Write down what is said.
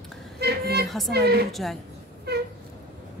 Hasan Ali Yücel.